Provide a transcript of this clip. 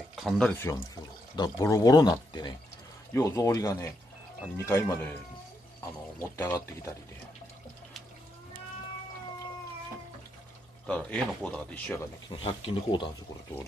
噛んだりするんですよ。だからボロボロなってね、よう草履がね、2階まで、持って上がってきたりで。だから、ええの買うたかって一緒やからね、昨日100均で買うたんですよ、これ草履。